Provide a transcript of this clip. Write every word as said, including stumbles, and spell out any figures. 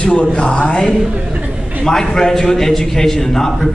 To a guy, my graduate education and not preparing.